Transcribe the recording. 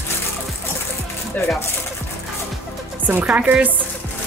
There we go. Some crackers.